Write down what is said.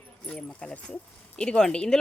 ఏమ్మ colours ఇదిగోండి ఇందులో.